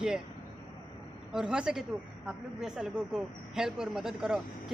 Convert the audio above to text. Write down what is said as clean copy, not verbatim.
है। और हो सके तो आप लोग भी ऐसा लोगों को हेल्प और मदद करो।